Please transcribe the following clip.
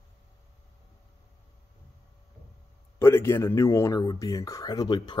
But again, a new owner would be incredibly